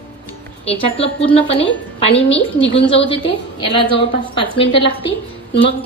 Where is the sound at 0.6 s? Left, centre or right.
Left.